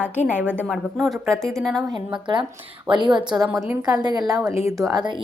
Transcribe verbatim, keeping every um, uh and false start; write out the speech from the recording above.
ಹಾಕಿ ನೈವೇದ್ಯ ಮಾಡ್ಬೇಕು. ನೋಡಿರಿ, ಪ್ರತಿದಿನ ನಾವು ಹೆಣ್ಮಕ್ಳ ಒಲೆ ಹಚ್ಚೋದ. ಮೊದಲಿನ ಕಾಲದಾಗೆಲ್ಲ ಒಲೆ ಇದ್ದವು, ಆದ್ರೆ.